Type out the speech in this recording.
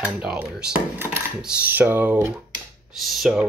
$10. I'm so, so